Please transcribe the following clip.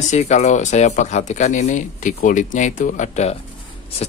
Sih kalau saya perhatikan ini di kulitnya itu ada.